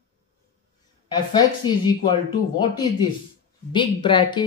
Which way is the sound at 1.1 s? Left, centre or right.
Centre.